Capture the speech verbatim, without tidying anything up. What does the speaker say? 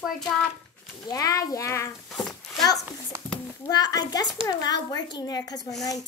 Job. Yeah, yeah. Well, well, I guess we're allowed working there because we're nineteen.